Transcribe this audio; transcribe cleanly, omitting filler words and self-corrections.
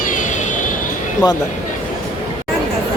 బాగుందా?